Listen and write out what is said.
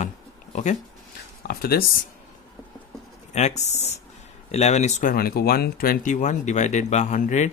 Okay, after this x 11 square भनेको 121 divided by 100।